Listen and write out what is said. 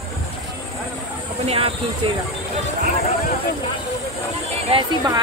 अपने आप खींचेगा। वैसे ही बाहर।